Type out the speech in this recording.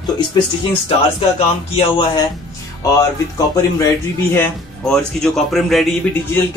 तो इस पे स्टिचिंग स्टार्स का काम किया हुआ है और with copper embroidery भी है। और इसकी जो कॉपर एम्ब्रॉयडरी ये भी डिजिटल।